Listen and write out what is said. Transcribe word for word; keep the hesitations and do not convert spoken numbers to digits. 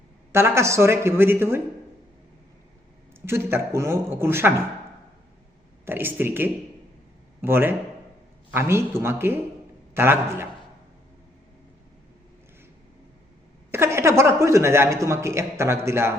তালাকা সরে কীভাবে দিতে হয়? যদি তার কোনো কোনো স্বামী তার স্ত্রীকে বলে আমি তোমাকে তালাক দিলাম, এখানে এটা বলার প্রয়োজন না যে আমি তোমাকে এক তালাক দিলাম।